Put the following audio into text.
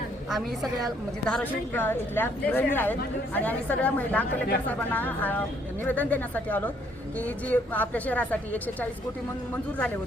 आम्ही सगळ्या म्हणजे धाराशिव इथल्या गृहिणी आहेत आणि आम्ही सगळ्या महिला कलेक्टर साहेबांना निवेदन देण्यासाठी आलो की जी आपल्या शहरासाठी 140 कोटी मंजूर झाले होते.